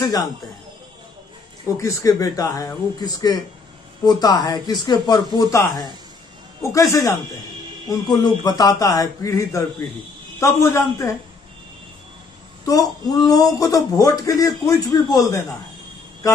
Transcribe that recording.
जानते हैं वो किसके बेटा है, वो किसके पोता है, किसके परपोता है, वो कैसे जानते हैं? उनको लोग बताता है पीढ़ी दर पीढ़ी, तब वो जानते हैं। तो उन लोगों को तो वोट के लिए कुछ भी बोल देना है।